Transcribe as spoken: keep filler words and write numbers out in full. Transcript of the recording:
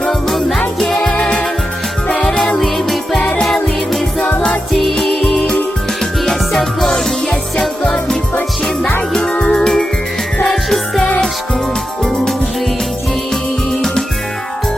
Лунає, переливи, переливи золоті. Я сьогодні, я сьогодні починаю першу стежку у житті.